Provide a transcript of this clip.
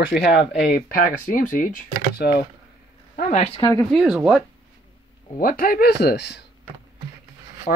We have a pack of Steam Siege, so I'm actually kind of confused. What type is this?